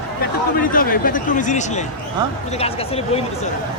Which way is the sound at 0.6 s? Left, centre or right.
Left.